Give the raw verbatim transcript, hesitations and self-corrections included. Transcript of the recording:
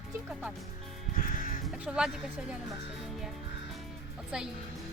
Хотів кататися. Так що Владіка сьогодні нема, сьогодні є оцей.